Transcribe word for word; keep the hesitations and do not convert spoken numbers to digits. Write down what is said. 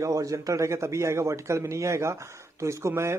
Horizontal रहेगा तभी आएगा, वर्टिकल में नहीं आएगा। तो इसको मैं।